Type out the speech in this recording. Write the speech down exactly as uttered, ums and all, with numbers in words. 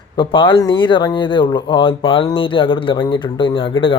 ഇപ്പോൾ പാൽ നീരിറങ്ങിയതേ ഉള്ളൂ. ആ പാൽ നീര് അകിടിൽ ഇറങ്ങിയിട്ടുണ്ട്. ഇനി അകിട്.